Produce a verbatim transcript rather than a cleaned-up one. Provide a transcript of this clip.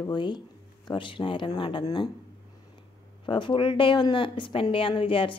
പോയി കുറച്ച് നേരം നടന്ന്. അപ്പോൾ ഫുൾ ഡേ ഒന്ന് സ്പെൻഡ് ചെയ്യാമെന്ന് വിചാരിച്ചു.